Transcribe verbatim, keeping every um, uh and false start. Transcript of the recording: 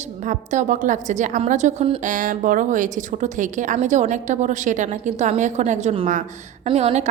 ভাবতে অবাক লাগছে যে আমরা যখন বড় হয়েছি ছোট থেকে, আমি যে অনেকটা বড় সেটা না, কিন্তু আমি এখন একজন মা, আমি অনেক।